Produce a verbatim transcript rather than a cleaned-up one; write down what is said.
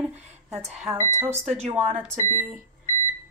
That's how toasted you want it to be.